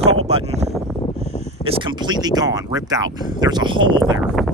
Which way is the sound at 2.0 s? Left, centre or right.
Centre.